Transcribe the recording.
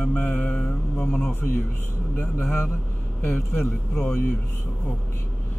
Med vad man har för ljus. Det här är ett väldigt bra ljus och